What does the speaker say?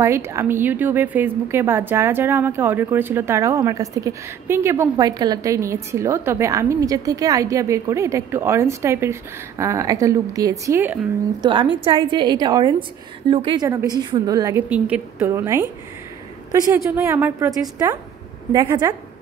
White. আমি ইউটিউবে, ফেসবুকে বা যারা যারা আমাকে অর্ডার করেছিল তারাও আমার কাছ থেকে পিঙ্ক এবং হোয়াইট কালারটাই নিয়েছিল। তবে আমি নিজের থেকে আইডিয়া বের করে এটা একটু অরেঞ্জ টাইপের একটা লুক দিয়েছি। তো আমি চাই যে এটা অরেঞ্জ লুকেই যেন বেশি সুন্দর লাগে পিঙ্কের তুলনায়। তো সেই জন্যই আমার প্রচেষ্টা। দেখা যাক।